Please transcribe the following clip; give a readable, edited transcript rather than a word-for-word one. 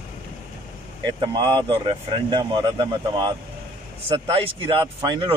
एतमाद और रेफरेंडम और अदम एतमाद 27 की रात फाइनल।